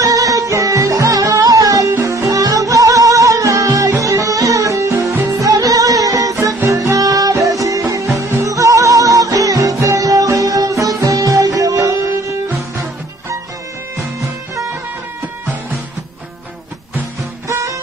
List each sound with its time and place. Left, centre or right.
0.0 s music: right
17.5 s music: right